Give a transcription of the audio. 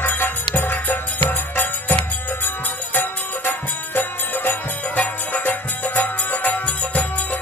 (no speech)